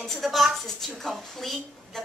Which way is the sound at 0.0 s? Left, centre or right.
Centre.